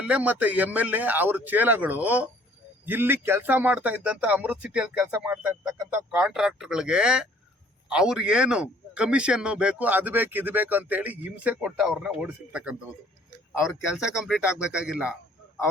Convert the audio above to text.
ಮತ್ತು MLA ಅವ್ರ ಚೇಲಗಳು ಇಲ್ಲಿ ಕೆಲಸ ಮಾಡ್ತಾ ಇದ್ದಂಥ, ಅಮೃತ್ ಸಿಟಿಯಲ್ಲಿ ಕೆಲಸ ಮಾಡ್ತಾ ಇರ್ತಕ್ಕಂಥ ಕಾಂಟ್ರಾಕ್ಟರ್ಗಳಿಗೆ ಅವ್ರು ಏನು ಕಮಿಷನ್ನು ಬೇಕು, ಅದು ಬೇಕು, ಇದು ಬೇಕು ಅಂತೇಳಿ ಹಿಂಸೆ ಕೊಟ್ಟು ಅವ್ರನ್ನ ಓಡಿಸಿರ್ತಕ್ಕಂಥದ್ದು. ಅವ್ರ ಕೆಲಸ ಕಂಪ್ಲೀಟ್ ಆಗಬೇಕಾಗಿಲ್ಲ.